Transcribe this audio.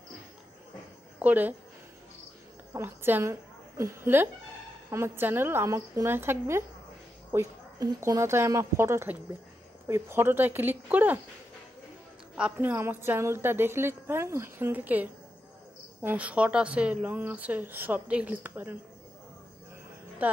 করে আমার চ্যানেল আমার কোনায় থাকবে, ওই কোনাটায় আমার ফটো থাকবে, ওই ফটোটায় ক্লিক করে আপনি আমার চ্যানেলটা দেখে নিতে পারেন। ওইখান থেকে শর্ট আছে, লং আছে, সব দেখে নিতে পারেন। তা।